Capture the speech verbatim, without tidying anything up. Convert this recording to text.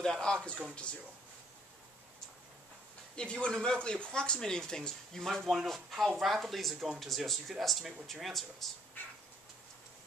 That arc is going to zero. If you were numerically approximating things, you might want to know how rapidly is it going to zero, so you could estimate what your answer is.